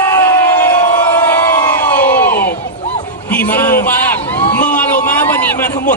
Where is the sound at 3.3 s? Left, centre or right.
Centre.